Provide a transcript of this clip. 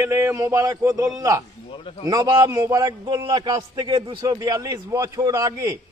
ছেলে মোবারকদৌল্লা, নবাব মোবারকদৌল্লা কাছ থেকে 242 বছর আগে।